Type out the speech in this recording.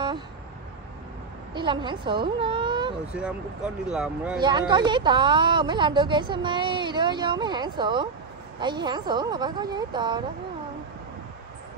Đi làm hãng xưởng đó. Hồi xưa ông cũng có đi làm ra. Dạ anh có giấy tờ mới làm được resume đưa vô mấy hãng xưởng. Tại vì hãng xưởng là phải có giấy tờ đó phải không?